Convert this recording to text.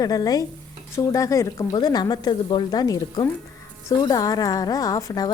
கடலை சூடாக இருக்கும்போது நமத்தது போல் தான் இருக்கும். சூடு ஆற ஆற 1/2 an hour.